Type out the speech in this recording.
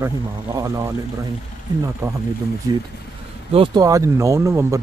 इब्राहीम व अला आलि इब्राहीम इन्नका हमीदुम मजीद। दोस्तों, आज 9 नवंबर।